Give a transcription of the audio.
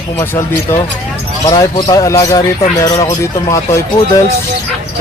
Pumasyal dito. Marami po tayo alaga rito. Meron ako dito mga toy poodles.